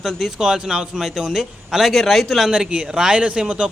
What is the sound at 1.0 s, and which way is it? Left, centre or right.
Speech, centre.